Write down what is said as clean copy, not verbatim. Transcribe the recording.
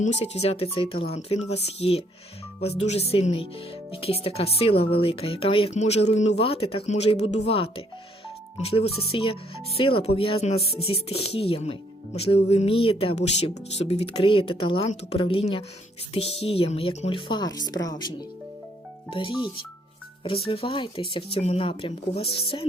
Мусять взяти цей талант. Він у вас є. У вас дуже сильний, якась така сила велика, яка як може руйнувати, так може й будувати. Можливо, це сила пов'язана зі стихіями. Можливо, ви вмієте або ще собі відкриєте талант управління стихіями, як мольфар справжній. Беріть, розвивайтеся в цьому напрямку, у вас все.